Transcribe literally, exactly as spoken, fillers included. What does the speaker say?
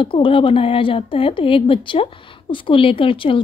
कोड़ा बनाया जाता है। तो एक बच्चा उसको लेकर चल।